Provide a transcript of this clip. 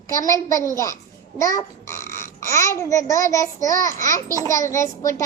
Comment பண்ணுங்க. Add the dress, pink colour dress போட்டு.